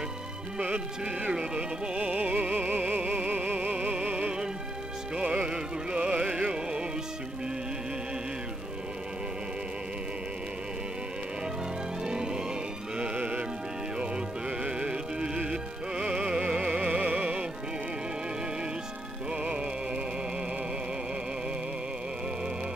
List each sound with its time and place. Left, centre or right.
1.3 s speech: right
2.0 s music: right
4.1 s music: right
12.0 s music: centre; by 13.5 s right
13.9 s music: right
16.7 s music: right